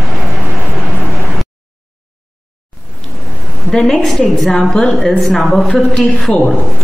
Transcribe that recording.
The next example is number 54.